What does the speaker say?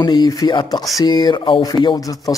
في التقصير أو في جودة.